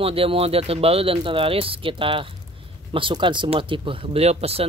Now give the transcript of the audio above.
Model-model terbaru dan terlaris kita masukkan semua tipe. Beliau pesan.